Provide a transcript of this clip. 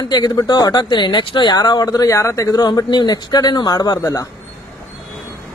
ತೆಗೆದ್ಬಿಟ್ಟು ಹೊಟ್ಟೋಗ್ತೀನಿ. ನೆಕ್ಸ್ಟ್ ಯಾರೋ ಹೊಡೆದ್ರು ಯಾರೋ ತೆಗೆದ್ರು ಅಂದ್ಬಿಟ್ಟು ನೀವು ನೆಕ್ಸ್ಟ್ ಕಡೆನೂ ಮಾಡಬಾರ್ದಲ್ಲ.